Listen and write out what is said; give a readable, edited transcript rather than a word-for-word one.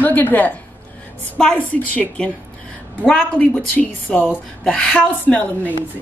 Look at that. Spicy chicken, broccoli with cheese sauce. The house smell amazing.